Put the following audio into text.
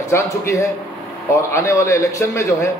पहचान चुकी है और आने वाले इलेक्शन में जो है।